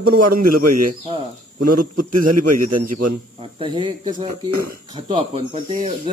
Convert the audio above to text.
पण वाढून दिलं पाहिजे, पुनरुत्पत्ती झाली पाहिजे त्यांची पण. आता हे कसं की खातो आपण, पण ते.